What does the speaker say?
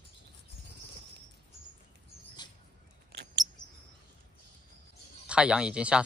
太阳已经下。